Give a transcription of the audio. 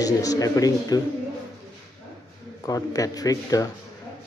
Business. According to Kirkpatrick, the